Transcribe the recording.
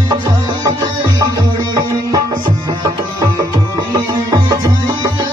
जाई।